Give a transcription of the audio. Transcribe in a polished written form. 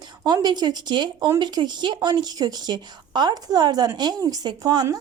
11 kök 2, 11 kök 2, 12 kök 2. Artılardan en yüksek puanı.